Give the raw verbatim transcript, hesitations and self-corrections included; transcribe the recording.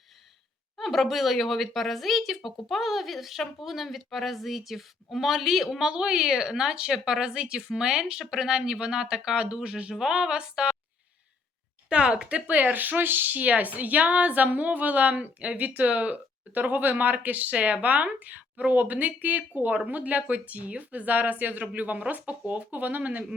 Обробила його від паразитів, покупала від, шампунем від паразитів. У, малі, у малої, наче паразитів менше, принаймні вона така дуже жвава стала. Так, тепер що ще? Я замовила від торгової марки Шеба пробники корму для котів. Зараз я зроблю вам розпаковку. Воно мене,